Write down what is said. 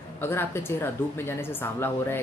अगर आपका चेहरा धूप में जाने से सांवला हो रहा है,